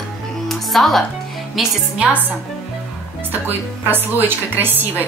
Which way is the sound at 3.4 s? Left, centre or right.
Right.